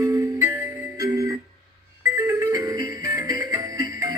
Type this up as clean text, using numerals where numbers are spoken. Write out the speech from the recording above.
(no speech)